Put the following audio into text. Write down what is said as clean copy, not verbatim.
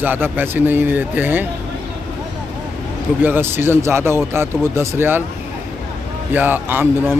ज़्यादा पैसे नहीं लेते हैं, क्योंकि अगर सीज़न ज़्यादा होता है तो वो 10 रियाल या आम दिनों।